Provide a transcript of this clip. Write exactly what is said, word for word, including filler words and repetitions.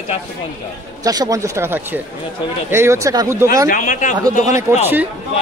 চারশো পঞ্চাশ টাকা থাকছে। এই হচ্ছে কাকুর দোকান, কাকুর দোকানে করছি।